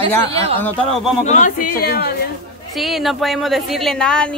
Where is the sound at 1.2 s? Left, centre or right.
Left.